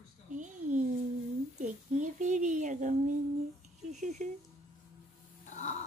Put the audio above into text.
Hey, taking a video, ごめんね。